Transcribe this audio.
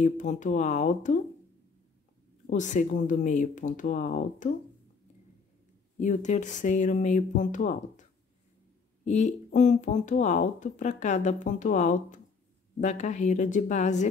Ponto alto, o segundo meio ponto alto e o terceiro meio ponto alto. E um ponto alto para cada ponto alto da carreira de base.